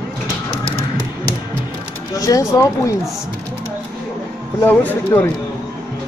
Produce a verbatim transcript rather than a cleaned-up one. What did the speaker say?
Chainsaw wins. Flowers victory.